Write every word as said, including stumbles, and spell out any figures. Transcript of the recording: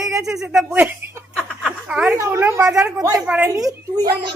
গেছে সেটা বয়ে আর কোনো বাজার করতে পারেনি। তুই।